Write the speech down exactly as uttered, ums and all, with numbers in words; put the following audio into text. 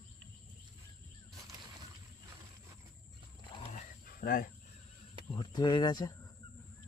প্রায় ভর্তি হয়ে গেছে।